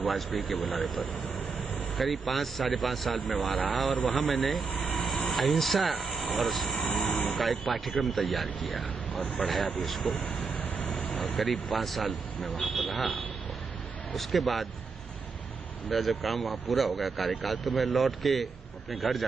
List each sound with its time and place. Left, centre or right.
0.0 s speech: centre
6.8 s vehicle: centre
7.3 s speech: centre
10.4 s vehicle: left
11.1 s speech: centre
14.1 s speech: centre
15.9 s speech: centre